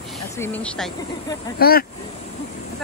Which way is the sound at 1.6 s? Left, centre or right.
Left.